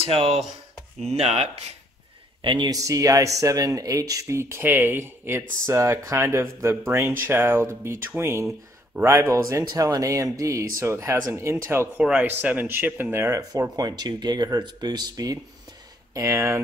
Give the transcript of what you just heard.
Intel NUC, NUC i7 HVK. It's kind of the brainchild between rivals Intel and AMD. So it has an Intel Core i7 chip in there at 4.2 gigahertz boost speed. And